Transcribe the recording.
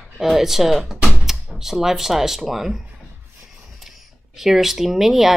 It's a life-sized one. Here's the mini.